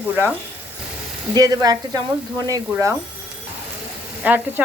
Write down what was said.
গুঁড়া, দিয়ে দেবো একটা চামচ ধনে গুঁড়া, একটা।